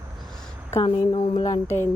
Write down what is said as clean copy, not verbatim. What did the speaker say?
కానీ నోములు అంటే.